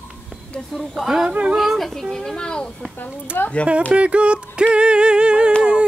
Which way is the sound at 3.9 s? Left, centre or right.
Right.